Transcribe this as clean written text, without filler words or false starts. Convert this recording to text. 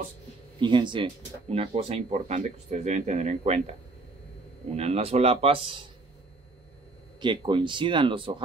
Fíjense, una cosa importante que ustedes deben tener en cuenta. Unan las solapas, que coincidan los ojales.